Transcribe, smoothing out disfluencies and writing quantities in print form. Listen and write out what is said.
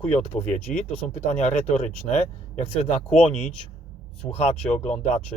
Odpowiedzi. To są pytania retoryczne. Ja chcę nakłonić słuchaczy, oglądaczy.